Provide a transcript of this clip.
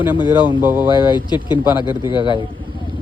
पुण्यामध्ये राहून बाबा बाय बाय चिटकीनपणा करते का काय?